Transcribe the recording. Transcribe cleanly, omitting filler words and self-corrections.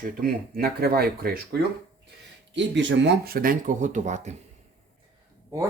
Тому накриваю кришкою і біжимо швиденько готувати. Ось.